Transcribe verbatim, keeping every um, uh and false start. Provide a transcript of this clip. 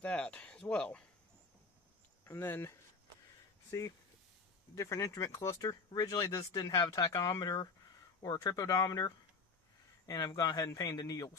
That as well. And then, see, different instrument cluster. Originally this didn't have a tachometer or a trip odometer, and I've gone ahead and painted the needles.